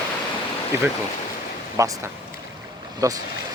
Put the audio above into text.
І виклав. Баста. Досить.